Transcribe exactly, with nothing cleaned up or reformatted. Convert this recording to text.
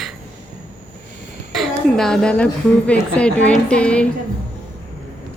दादाला खूप एक्साइटमेंट आहे.